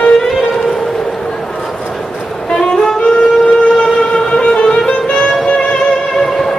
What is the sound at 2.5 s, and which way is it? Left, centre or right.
Music, left.